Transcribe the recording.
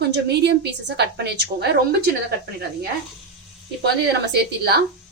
கொஞ்சம் மீடியம் பீசஸாக கட் பண்ணி வச்சுக்கோங்க. ரொம்ப சின்னதாக கட் பண்ணிடாதீங்க. இப்போ வந்து இதை நம்ம சேர்த்திடலாம்.